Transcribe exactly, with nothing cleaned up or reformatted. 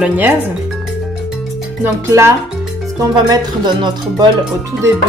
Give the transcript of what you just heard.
Bolognaise. Donc là, ce qu'on va mettre dans notre bol au tout début,